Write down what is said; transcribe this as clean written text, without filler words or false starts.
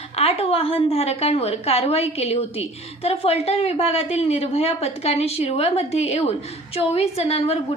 8 वाहनधारकांवर कारवाई केली होती. तर फलटण विभागातील निर्भया पथकाने शिरवळमध्ये येऊन 24 जणांवर.